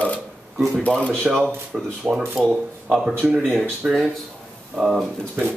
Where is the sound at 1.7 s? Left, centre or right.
Centre.